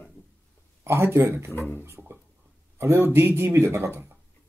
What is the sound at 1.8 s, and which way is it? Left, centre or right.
Speech, right.